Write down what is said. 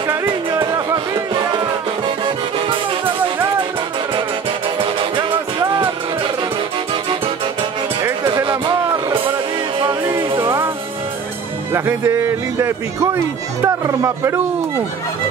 Cariño de la familia. Vamos a bailar y a gozar. Este es el amor para ti, Pablito, ¿ah? La gente linda de Picoy, Tarma, Perú.